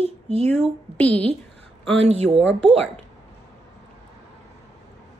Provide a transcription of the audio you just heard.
CUB on your board.